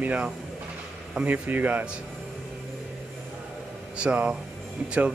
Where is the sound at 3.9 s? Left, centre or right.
Right.